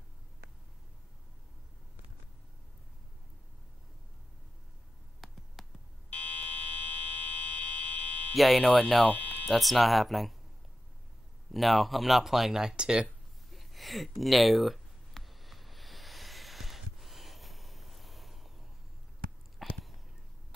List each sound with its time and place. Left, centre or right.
5.2 s a sound: centre
6.0 s fire alarm: left
7.2 s buzzer: left
8.4 s speech: centre
9.1 s music: left
9.5 s speech: centre
11.5 s speech: centre
13.5 s a sound: centre